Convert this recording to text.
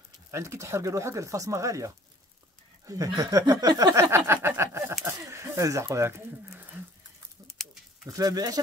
عندك تحرق روحك، الفاصمه غالية. نزحق معاك. الكلام.